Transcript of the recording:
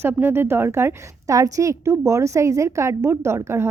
আপনাদের দরকার তার চেয়ে একটু বড় সাইজের কার্ডবোর্ড দরকার হয়।